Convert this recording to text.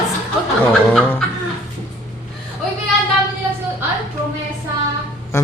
Oo. Uy, ang dami nila ay, Promesa. Ah,